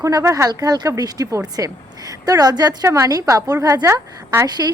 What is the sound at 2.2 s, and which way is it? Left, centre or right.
Speech, right.